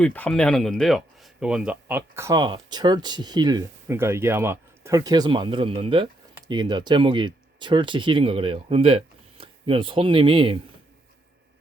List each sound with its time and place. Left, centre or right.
0.0 s speech: centre